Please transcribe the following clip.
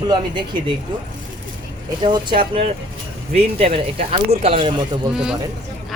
আমি দেখিয়ে দিই একটু। এটা হচ্ছে আপনার গ্রিন টাইপের, এটা আঙ্গুর কালারের মতো বলতে পারেন।